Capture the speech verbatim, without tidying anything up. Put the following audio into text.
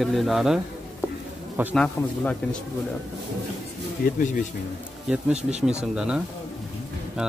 Yerliklari. Xo'sh, narximiz bularga necha pul bo'lyapti? Yetmish besh ming. Yetmish besh ming so'mdan, a? Mana.